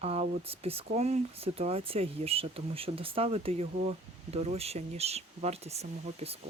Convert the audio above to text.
А от з піском ситуація гірша, тому що доставити його дорожче, ніж вартість самого піску.